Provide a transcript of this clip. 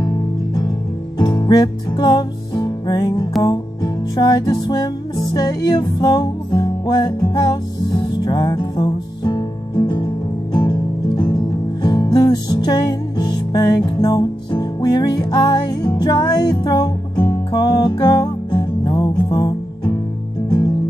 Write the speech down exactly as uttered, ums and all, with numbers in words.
Ripped gloves, raincoat, tried to swim, stay afloat. Wet house, dry clothes. Loose change, banknotes, weary eye, dry throat. Call girl, no phone.